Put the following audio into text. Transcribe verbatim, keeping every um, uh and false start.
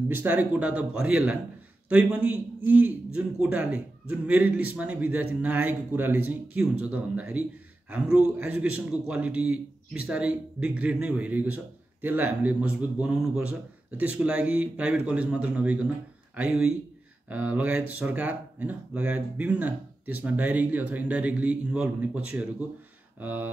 बिस्तारै कोटा त भरिएलान्, तैपनि यी जुन कोटाले जुन मेरिट लिस्टमा नै विद्यार्थी नआएको कुराले चाहिँ के हुन्छ त भन्दाखेरि हाम्रो एजुकेसनको क्वालिटी बिस्तारै डिग्रेड नै भइरहेको छ। त्यसलाई हामीले मजबुत बनाउनुपर्छ र त्यसको लागि प्राइभेट कलेज मात्र नभइकन आइओई लगायत सरकार होइन लगायत विभिन्न त्यसमा डाइरेक्टली अथवा इन्डाइरेक्टली इन्भल्भ हुने पक्षहरूको।